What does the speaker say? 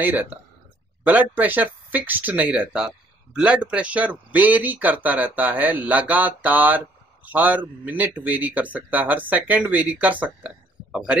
नहीं रहता, blood pressure fixed नहीं रहता, blood pressure very करता रहता है, लगातार हर मिनट वेरी कर सकता है, हर सेकंड वेरी कर सकता है। अब हर